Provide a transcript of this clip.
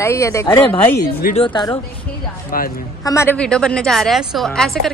ये देखो। अरे भाई वीडियो उतारो बाद में, हमारे वीडियो बनने जा रहे हैं। सो ऐसे।